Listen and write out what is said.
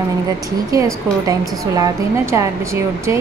मैंने कहा ठीक है, इसको टाइम से सुला देना, 4 बजे उठ जाए।